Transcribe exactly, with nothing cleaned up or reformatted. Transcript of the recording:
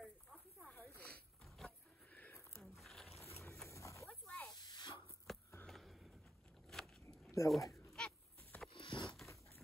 Which way? That way.